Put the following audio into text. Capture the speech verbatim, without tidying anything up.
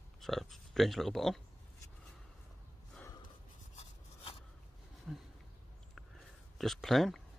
So, strange little bottle. Just plain.